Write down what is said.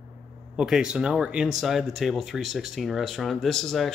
Okay, so now we're inside the Table 316 restaurant. This is